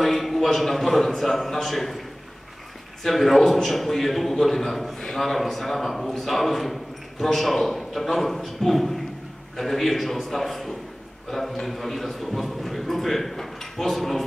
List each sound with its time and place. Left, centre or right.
0.0 s a man's voice: centre
3.0 s a man's voice: centre